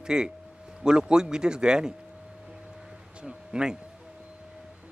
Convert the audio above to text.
थे वो लोग कोई विदेश गया नहीं। अच्छा। नहीं।